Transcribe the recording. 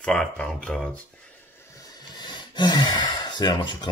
£5 cards. See how much I can.